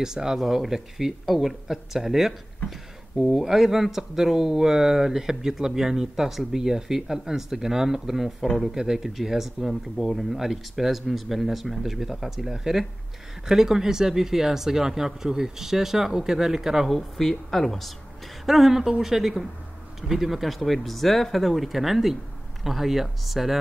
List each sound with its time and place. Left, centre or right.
0.0 s speech: centre
17.2 s speech: centre